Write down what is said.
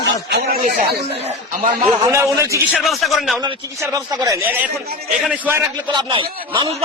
ওনার চিকিৎসার ব্যবস্থা করেন না, ওনার চিকিৎসার ব্যবস্থা করেন। এখন এখানে শোয়া রাখলে তো লাভ নাই, মানুষ।